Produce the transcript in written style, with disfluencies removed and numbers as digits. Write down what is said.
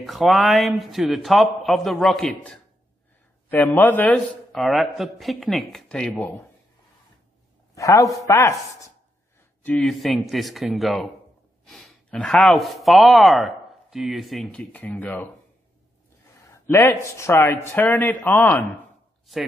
Climbed to the top of the rocket. Their mothers are at the picnic table. How fast do you think this can go? And how far do you think it can go? Let's try turn it on.